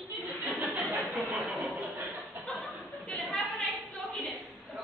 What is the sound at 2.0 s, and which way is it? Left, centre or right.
Chuckle, right.